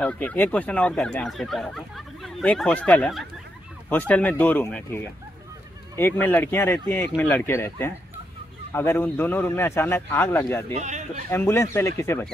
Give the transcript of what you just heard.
Okay, एक question और करते हैं आपसे प्यारा सा। एक हॉस्टल है, हॉस्टल में दो रूम है, ठीक है। एक में लड़कियां रहती हैं, एक में लड़के रहते हैं। अगर उन दोनों रूम में अचानक आग लग जाती है तो एम्बुलेंस पहले किसे बचाए?